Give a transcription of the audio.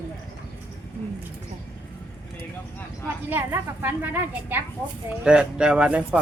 งวดที่แล้วเราก็ฝันว่าเราจะจับกบเลย แต่ว่าในความ